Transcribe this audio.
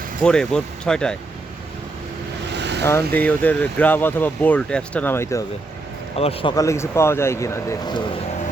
ভোরে, ভোর 6টায়। এখন দিয়ে ওদের গ্রাব অথবা বোল্ট অ্যাপসটা নামাইতে হবে। আবার সকালে কিছু পাওয়া যায় কিনা দেখতে হবে।